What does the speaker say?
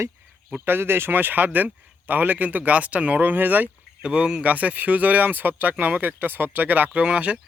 ভুট্টা যদি এই সময় সার দেন তাহলে কিন্তু গাছটা নরম হয়ে যায় এবং গাছে ফিউজেরিয়াম ছত্রাক নামক একটা ছত্রাকের আক্রমণ আসে।